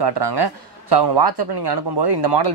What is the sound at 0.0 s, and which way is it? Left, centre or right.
Speech, right.